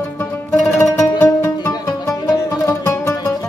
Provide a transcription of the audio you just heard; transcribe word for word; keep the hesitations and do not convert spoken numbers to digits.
Dulu ada terfikir kan nak panggil, aku nak panggil dia main.